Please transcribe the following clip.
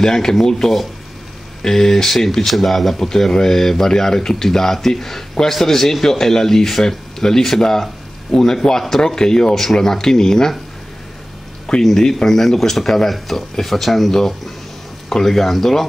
Ed è anche molto semplice da poter variare tutti i dati. Questa ad esempio è la LIFE da 1,4 che io ho sulla macchinina, quindi prendendo questo cavetto e collegandolo,